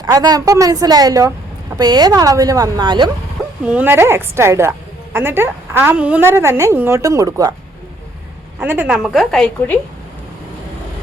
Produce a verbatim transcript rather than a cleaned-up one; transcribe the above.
അതാ ഇപ്പം മനസ്സിലായല്ലോ. അപ്പോൾ ഏതളവിൽ വന്നാലും മൂന്നര എക്സ്ട്രാ ഇടുക. എന്നിട്ട് ആ മൂന്നര തന്നെ ഇങ്ങോട്ടും കൊടുക്കുക. എന്നിട്ട് നമുക്ക് കൈക്കുഴി.